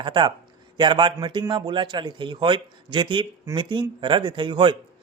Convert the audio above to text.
હતા. ત્યારબાદ મિટિંગમાં બોલાચાલી થઈ હોય, જેથી મિટિંગ રદ થઈ હોય.